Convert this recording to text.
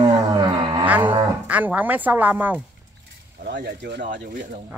Anh khoảng 1m65 không? Hồi đó giờ chưa đo chưa biết luôn.